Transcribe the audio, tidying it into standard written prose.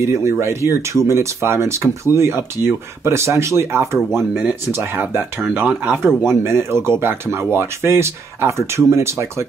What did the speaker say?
Immediately right here, 2 minutes, 5 minutes, completely up to you. But essentially after 1 minute, since I have that turned on, after 1 minute, it'll go back to my watch face. After 2 minutes, if I click